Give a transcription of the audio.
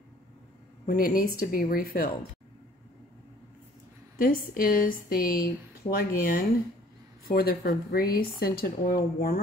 when it needs to be refilled. This is the plug-in for the Febreze Scented Oil Warmer.